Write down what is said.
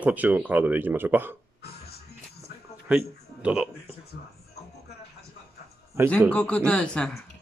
こっちのカードでいきましょうか。はい、どうぞ。はい、全国大戦。